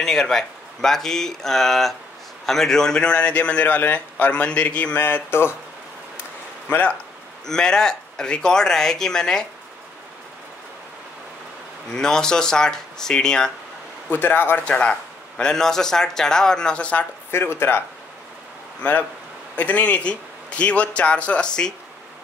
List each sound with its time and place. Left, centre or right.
0.0 s a man's voice: centre; by 5.5 s left
7.4 s a man's voice: centre
11.9 s a man's voice: centre
14.1 s speech: left
14.6 s a man's voice: centre
17.3 s a man's voice: left; by 21.7 s centre